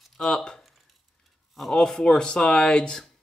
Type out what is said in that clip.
up on all four sides.